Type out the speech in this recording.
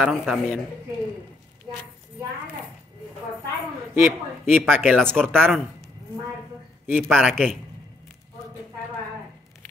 También. Sí, ya las cortaron los árboles. ¿Y para qué las cortaron? Muertos. ¿Y para qué? Porque estaba.